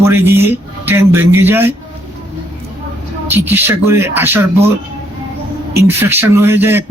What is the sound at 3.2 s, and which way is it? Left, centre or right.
Speech, centre.